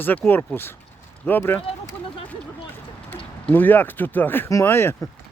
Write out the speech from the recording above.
За корпус. Добре. Але руку назад не заводите. Ну як то так? Має?